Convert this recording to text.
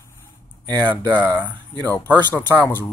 And, you know, personal time was